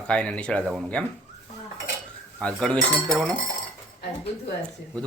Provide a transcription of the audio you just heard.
ખાઈને નિશાળા જવાનું કેમ? આજ ગણવેશ નથી કરવાનો? આજ બુધવાર છે.